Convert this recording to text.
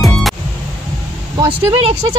কস্টিউমের extra.